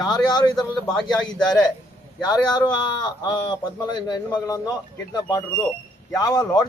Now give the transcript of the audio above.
ಯಾರ್ಯಾರು ಇದರಲ್ಲಿ ಭಾಗಿಯಾಗಿದ್ದಾರೆ, ಯಾರ್ಯಾರು ಆ ಪದ್ಮಲ ಹೆಣ್ಮಗಳನ್ನು ಕಿಡ್ನಾಪ್ ಮಾಡಿರೋದು, ಯಾವ ಲಾಡ್ಜ್.